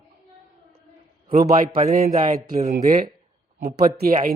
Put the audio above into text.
ரூபாய் 15,000த்திலிருந்து 35.